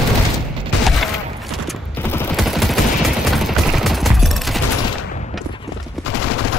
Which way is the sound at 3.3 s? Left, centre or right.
Centre.